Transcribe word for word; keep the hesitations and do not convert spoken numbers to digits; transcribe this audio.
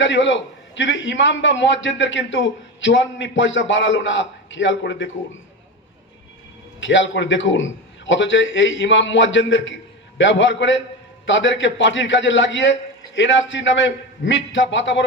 জারি হলো, কিন্তু ইমাম বা মুয়াজ্জিনদের কিন্তু চুয়ান্নি পয়সা বাড়ালো না। খেয়াল করে দেখুন, খেয়াল করে দেখুন। অথচ এই ইমাম মুয়াজ্জিনদের ব্যবহার করে তাদেরকে পার্টির কাজে লাগিয়ে এনআরসির নামে মিথ্যা বাতাবরণ।